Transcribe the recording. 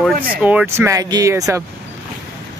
Oats, Maggi, ये सब।